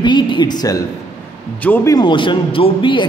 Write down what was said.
Repeat itself. जो भी motion, जो भी।